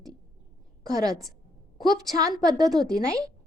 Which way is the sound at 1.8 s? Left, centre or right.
Centre.